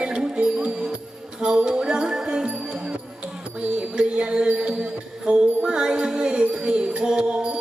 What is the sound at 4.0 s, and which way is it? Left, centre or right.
Music, centre.